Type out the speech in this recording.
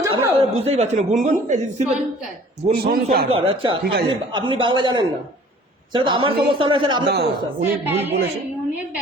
আমি বুঝতেই পারছি না। গুনগুন, এই যে গুনগুন সোনকার। আচ্ছা, ঠিক আছে। আপনি বাংলা জানেন না, সেটা তো আমার সমস্যা নয় স্যার, আপনার সমস্যা। উনি ভুল বলেছেন। उन्होंने।